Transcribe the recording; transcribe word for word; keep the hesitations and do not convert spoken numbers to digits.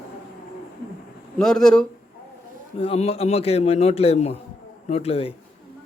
నోరు తెరు. అమ్మ, అమ్మకే నోట్లో అమ్మ, నోట్లో వేయి.